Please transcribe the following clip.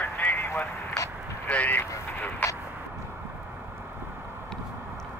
JD West 2. JD West 2.